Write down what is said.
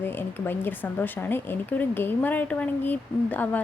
എനിക്ക് ഭയങ്കര സന്തോഷമാണ്. എനിക്കൊരു ഗെയിമറായിട്ട് വേണമെങ്കിൽ.